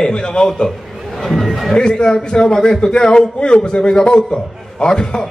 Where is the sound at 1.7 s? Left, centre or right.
Left.